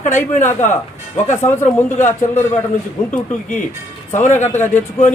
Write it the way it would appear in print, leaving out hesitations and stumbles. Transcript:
అక్కడ అయిపోయినాక ఒక సంవత్సరం ముందుగా చిలకలూరిపేట నుంచి గుంటూరుకి సమన్వయకర్తగా తెచ్చుకొని.